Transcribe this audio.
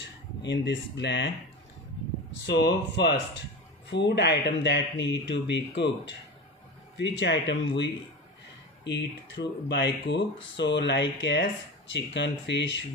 In this blank. So first, food item that need to be cooked. Which item we eat through by cook? So like as chicken, fish,